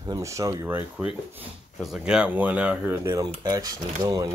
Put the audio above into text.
Let me show you right quick, because I got one out here that I'm actually doing.